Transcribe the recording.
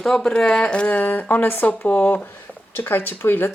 Dobre, one są po, czekajcie, po ile?